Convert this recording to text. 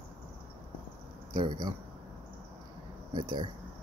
There we go. Right there.